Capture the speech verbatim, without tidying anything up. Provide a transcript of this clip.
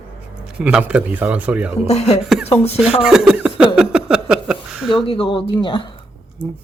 남편 이상한 소리 하고. 네, 정신 하나도 없어요. 여기가 어디냐?